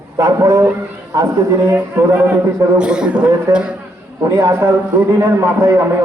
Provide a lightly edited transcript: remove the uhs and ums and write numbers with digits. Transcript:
তারপরেও আজকে যিনি প্রধান অতিথি হিসেবে উপস্থিত হয়েছেন, উনি আসার 2 দিনের মাথায় আমি।